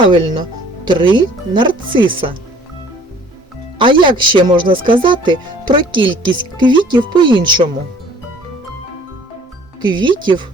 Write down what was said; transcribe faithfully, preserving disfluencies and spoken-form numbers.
Правильно, три нарциса. А як ще можна сказати про кількість квітів по-іншому? Квітів.